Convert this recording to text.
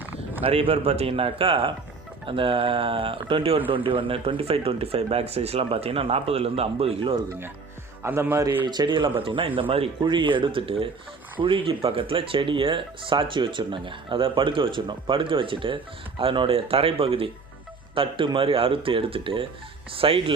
நிறைய பேர் பார்த்தீங்கன்னாக்கா அந்த 21 21 25 25 பேக் சைஸ்லாம் பார்த்தீங்கன்னா 40லேருந்து 50 கிலோ இருக்குங்க. அந்த மாதிரி செடியெல்லாம் பார்த்திங்கன்னா இந்த மாதிரி குழியை எடுத்துகிட்டு குழிக்கு பக்கத்தில் செடியை சாய்ச்சி வச்சிடணுங்க. அதை படுக்க வச்சிடணும். படுக்க வச்சுட்டு அதனுடைய தரைப்பகுதி தட்டு மாதிரி அறுத்து எடுத்துட்டு சைடில்.